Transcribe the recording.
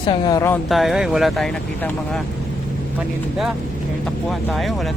Isang round tayo eh, wala tayong nakita mga paninda. Yung takbuhan tayo, wala.